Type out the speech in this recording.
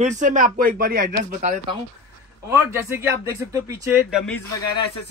फिर से मैं आपको एक बार एड्रेस बता देता हूँ। और जैसे कि आप देख सकते हो पीछे डमीज वगैरह।